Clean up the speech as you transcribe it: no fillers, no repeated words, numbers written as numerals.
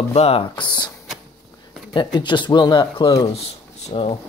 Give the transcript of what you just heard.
Box. It just will not close, so.